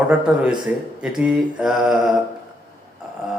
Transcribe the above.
পাউডারটা রয়েছে এটি।